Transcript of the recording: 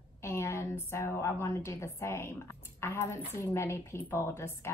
And so I want to do the same. I haven't seen many people discuss.